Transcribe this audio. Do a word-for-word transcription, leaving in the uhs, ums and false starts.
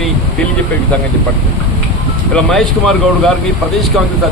తెలియజెప్పే విధంగా చెప్పండి. ఇలా మహేష్ కుమార్ గౌడ్ గారిని ప్రదేశ్ కాంగ్రెస్.